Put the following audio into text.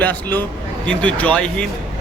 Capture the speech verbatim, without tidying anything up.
আসলো কিন্তু জয় হিন্দ।